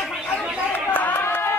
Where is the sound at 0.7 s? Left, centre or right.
Left.